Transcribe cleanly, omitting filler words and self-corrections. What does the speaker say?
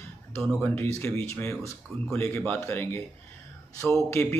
दोनों कंट्रीज़ के बीच में, उनको लेके बात करेंगे। सो KP।